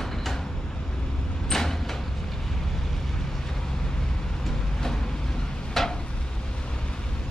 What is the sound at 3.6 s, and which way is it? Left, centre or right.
Train, centre.